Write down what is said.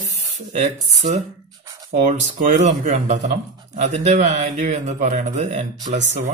X whole square നമുക്ക് കണ്ടെത്തണം. അതിന്റെ വാല്യൂ എന്ന് പറയുന്നത് n plus 1.